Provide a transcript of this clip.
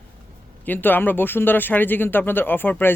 কিন্তু আমরা বসুন্ধরা শাড়ি যে কিন্তু আপনাদের অফার প্রাইস।